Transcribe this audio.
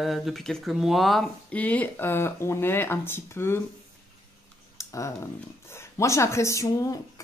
Depuis quelques mois, et on est un petit peu... Moi, j'ai l'impression.